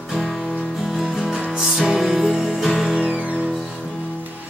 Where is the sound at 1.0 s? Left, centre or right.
Centre.